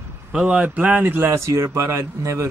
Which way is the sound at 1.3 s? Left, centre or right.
Right.